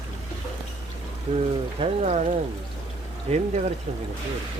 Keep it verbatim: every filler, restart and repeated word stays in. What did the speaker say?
그 자연산은 뱀 대가리처럼 생겼어요. 이렇게.